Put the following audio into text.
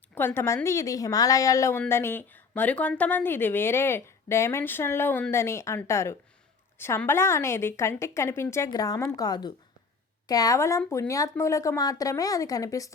కొంతమంది ఇది హిమాలయాల్లో ఉందని, మరికొంతమంది ఇది వేరే డైమెన్షన్లో ఉందని అంటారు. శంబల అనేది కంటికి కనిపించే గ్రామం కాదు. కేవలం పుణ్యాత్ములకు మాత్రమే అది కనిపిస్తుంది.